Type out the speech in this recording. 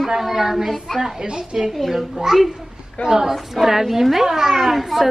Zahráme sa ešte chvíľku. Spravíme sa.